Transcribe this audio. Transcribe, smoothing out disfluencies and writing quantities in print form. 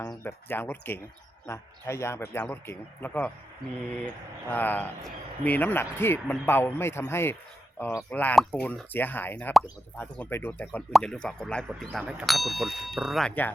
แบบยางรถเก๋งนะใช้ยางแบบยางรถเก๋งแล้วก็ มีน้ำหนักที่มันเบาไม่ทำให้ ลานปูนเสียหายนะครับเดี๋ยวผมจะพาทุกคนไปดูแต่ก่อนอื่นอย่าลืมฝากกดไลค์กดติดตามให้กับพัดคนรากหญ้า